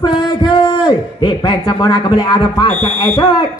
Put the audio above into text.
PK. Defense sempurna kembali ada Fajar Ecek.